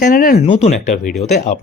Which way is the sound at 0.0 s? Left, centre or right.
Left.